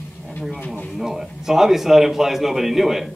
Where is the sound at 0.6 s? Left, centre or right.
Left.